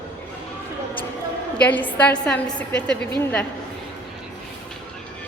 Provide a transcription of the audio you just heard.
Gel istersen bisiklete bir bin de.